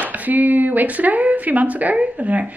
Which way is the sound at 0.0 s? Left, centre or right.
Right.